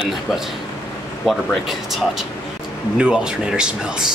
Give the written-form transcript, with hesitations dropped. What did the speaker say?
But water break, it's hot. New alternator smells.